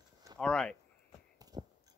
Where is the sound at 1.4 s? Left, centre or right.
Centre.